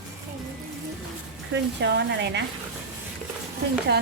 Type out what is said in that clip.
ครึ่งช้อนอะไรนะ ครึ่งช้อน